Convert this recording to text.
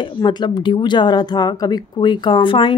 मतलब ड्यू जा रहा था, कभी कोई काम।